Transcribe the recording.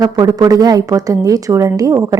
పొడి పొడిగా అయిపోతుంది చూడండి. ఒక